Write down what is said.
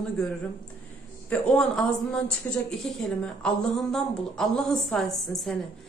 Görürüm. Ve o an ağzımdan çıkacak iki kelime: Allah'ından bul, Allah ıslah etsin seni.